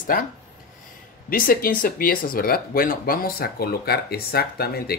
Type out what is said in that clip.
Está. Dice 15 piezas, ¿verdad? Bueno, vamos a colocar exactamente